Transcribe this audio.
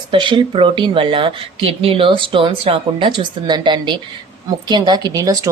Special protein వల్ల కిడ్నీలో stones రాకుండా చూస్తుందంట అండి. ముఖ్యంగా కిడ్నీలో